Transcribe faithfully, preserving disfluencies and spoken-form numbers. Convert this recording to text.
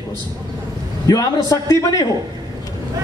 यो हाम्रो शक्ति पनि हो।